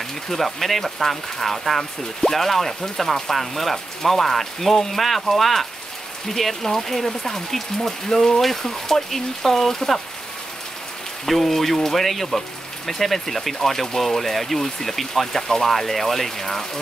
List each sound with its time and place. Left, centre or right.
0.3 s speech: centre
11.2 s speech: centre
15.4 s speech: centre
15.7 s speech: centre